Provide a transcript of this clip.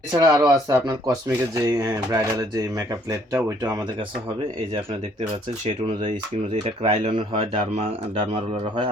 এছাড়া আরও আছে আপনার কসমেটিকের যে ব্রাইডালের যে মেকআপ প্লেটটা, ওইটাও আমাদের কাছে হবে। এই যে আপনারা দেখতে পাচ্ছেন সেট অনুযায়ী স্কিন অনুযায়ী এটা ক্রাইলনের হয়, ডার্মা রোলার হয়।